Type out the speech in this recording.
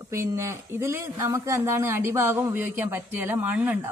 പിന്നെ ഇതിൽ നമുക്ക് എന്താണ് അടിഭാഗം ഉപയോഗിക്കാൻ പറ്റുകയില്ല, മണ്ണുണ്ടാവും.